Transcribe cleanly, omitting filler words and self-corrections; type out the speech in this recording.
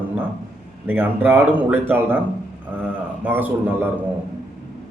நீங்கள் அன்றாடம் உழைத்தால்தான் மகசூல் நல்லாயிருக்கும்.